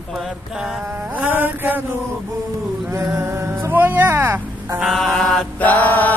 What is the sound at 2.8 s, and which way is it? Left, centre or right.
Music, right.